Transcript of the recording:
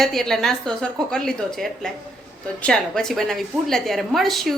હતી એટલે નાસ્તો સરખો કરી લીધો છે એટલે. તો ચાલો, પછી બનાવી પુડલા, ત્યારે મળશું.